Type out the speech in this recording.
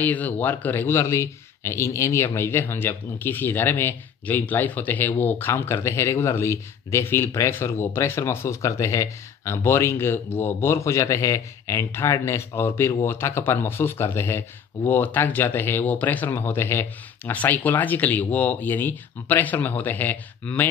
Work regularly in any organization, जब किसी इदारे में जो एम्प्लॉइज होते हैं वो काम करते हैं regularly, they feel pressure, वो प्रेशर महसूस करते हैं, बोरिंग, वो बोर हो जाते हैं, एंड टायर्डनेस, और फिर वो थकपन महसूस करते हैं, वो थक जाते हैं, वो प्रेशर में होते हैं, साइकोलॉजिकली वो यानी प्रेशर में होते हैं।